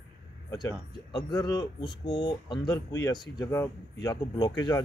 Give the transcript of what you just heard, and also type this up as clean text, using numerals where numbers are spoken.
अच्छा, अगर उसको अंदर कोई ऐसी जगह या तो ब्लॉकेज आ।